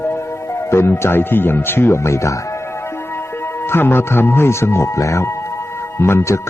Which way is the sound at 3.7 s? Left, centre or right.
Left.